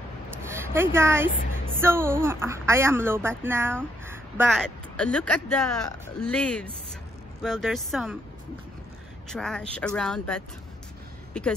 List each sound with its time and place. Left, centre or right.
0.5 s a sound: centre
0.9 s a woman's voice: centre
9.3 s speech: centre